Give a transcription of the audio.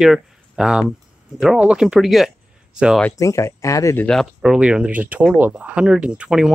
Here, they're all looking pretty good. So I think I added it up earlier, and there's a total of 121.